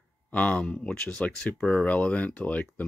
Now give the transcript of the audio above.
Which is like super irrelevant to like the